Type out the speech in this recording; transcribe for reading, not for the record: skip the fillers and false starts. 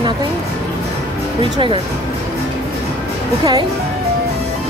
Nothing? Retrigger. Okay.